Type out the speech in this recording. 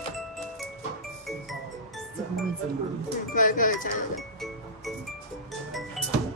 这个位置吗？嗯，快快加油！